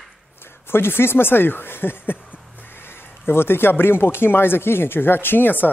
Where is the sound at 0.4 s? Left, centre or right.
Left.